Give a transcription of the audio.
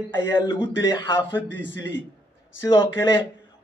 Ayaa lagu dilay xaafadda Islii. Sidoo kale.